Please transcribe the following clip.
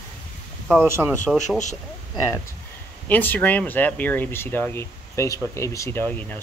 Follow us on the socials at Instagram is @beerabcdoggy, Facebook ABC Doggy, no